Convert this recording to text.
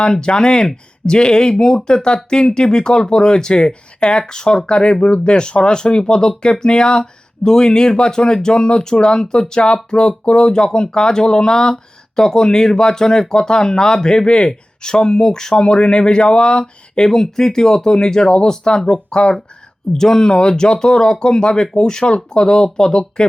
জানেন যে এই মুহূর্তে তার তিনটি বিকল্প রয়েছে। এক, সরকারের বিরুদ্ধে সরাসরি পদক্ষেপ নেওয়া। দুই, নির্বাচনের জন্য চূড়ান্ত চাপ প্রয়োগ করেও যখন কাজ হলো না তখন নির্বাচনের কথা না ভেবে সম্মুখ সমরে নেমে যাওয়া, এবং তৃতীয়ত নিজের অবস্থান রক্ষার জন্য যত রকমভাবে কৌশলগত পদক্ষেপ।